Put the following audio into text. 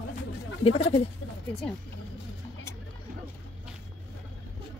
বেলপাতাটা ফেলছি না।